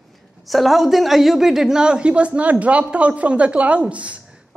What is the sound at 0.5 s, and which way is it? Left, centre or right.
A woman's voice, centre.